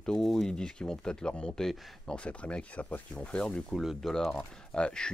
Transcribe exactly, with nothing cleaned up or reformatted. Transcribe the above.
Taux, ils disent qu'ils vont peut-être le remonter, mais on sait très bien qu'ils ne savent pas ce qu'ils vont faire. Du coup, le dollar a chuté.